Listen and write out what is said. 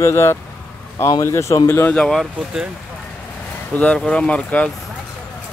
বাজার আওয়ামী লীগের সম্মেলনে যাওয়ার পথে প্রচার করা মার্কাজ।